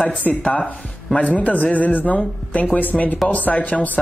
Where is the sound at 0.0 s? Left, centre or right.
Left.